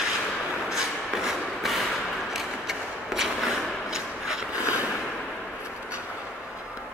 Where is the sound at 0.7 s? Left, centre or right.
Centre.